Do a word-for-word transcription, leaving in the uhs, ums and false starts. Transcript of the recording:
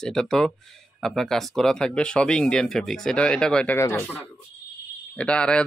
এটা তো আপনার কাজ করা থাকবে, সবই ইন্ডিয়ান ফেব্রিক্স। এটা এটা কয় টাকা গজ? চারশো টাকা করে। এটা আড়াই।